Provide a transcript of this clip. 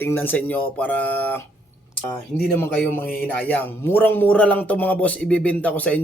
Tingnan sa inyo para hindi naman kayo manghihinayang. Murang-mura lang to mga boss, ibebenta ko sa inyo.